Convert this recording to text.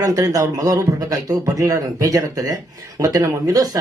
ಕಾರಣಾಂತರದಿಂದ ಅವ್ರ ಮಗರು ಬರಬೇಕಾಯ್ತು, ಬರಲಿಲ್ಲ, ನಂಗೆ ಬೇಜಾರಾಗ್ತದೆ. ಮತ್ತೆ ನಮ್ಮ ವಿನೋದ್.